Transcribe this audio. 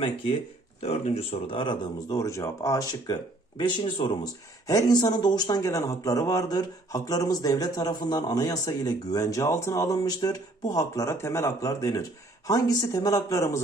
Demek ki dördüncü soruda aradığımız doğru cevap A şıkkı. Beşinci sorumuz. Her insanın doğuştan gelen hakları vardır. Haklarımız devlet tarafından anayasa ile güvence altına alınmıştır. Bu haklara temel haklar denir. Hangisi temel haklarımızın